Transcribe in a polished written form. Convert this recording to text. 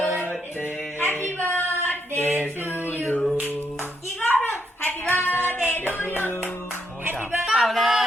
Birthday Happy birthday to you. อีกรอบหนึ่ง Happy birthday to you. Happy เป่าเลย